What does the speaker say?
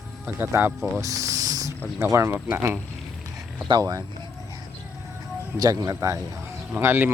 Pagkatapos, pag na-warm up na ang katawan, jog na tayo. Mga 5.